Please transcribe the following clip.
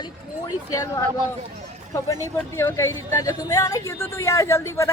થોડી સેલ વાગો, ખબર નહીં પડતી હવે કઈ રીતના જશું. મેં આને કીધું તું યાર, જલ્દી.